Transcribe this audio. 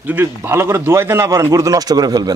যদি ভালো করে ধোয়াইতে না পারেন গরু তো নষ্ট করে ফেলবেন।